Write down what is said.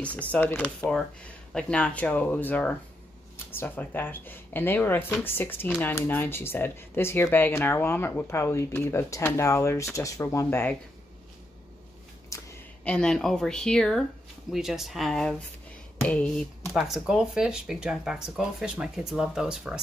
So that'd be good for like nachos or stuff like that. And they were, I think, $16.99, she said. This here bag in our Walmart would probably be about $10 just for one bag. And then over here, we just have a box of goldfish, big giant box of goldfish. My kids love those for a